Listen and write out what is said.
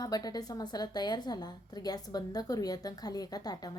हा बटाट्याचा मसाला तयार झाला तर गॅस बंद करूयात आणि खाली एका ताटामध्ये.